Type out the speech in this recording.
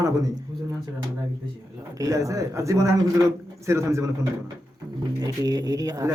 বানাবো নি। হুজুর মানুষের রাগ বেশি হয়। বুঝা গেছে? আর জীবনে আমি হুজুর সেরকম আমি জীবনে ফোন দিব না। এটি।